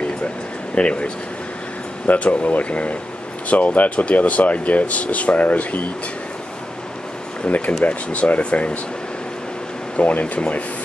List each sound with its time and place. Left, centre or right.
0.7 s speech: left
7.4 s speech: left
9.9 s speech: left